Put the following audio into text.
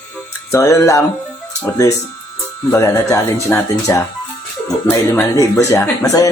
So, yun lang. At least, kumbaga, na-challenge natin siya. May 5,000 siya. Masaya.